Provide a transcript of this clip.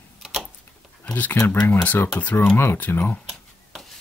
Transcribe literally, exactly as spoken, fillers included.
I just can't bring myself to throw 'em out, you know.